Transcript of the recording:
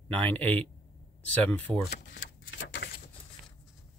9874.